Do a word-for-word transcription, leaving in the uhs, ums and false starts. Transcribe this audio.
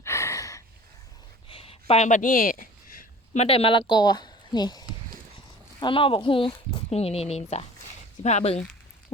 ไปบัดนี้ มันได้มะละกอ นี่ มันมาเอาบอกฮุงนี่นี่นี่จ้ะสิพาเบิง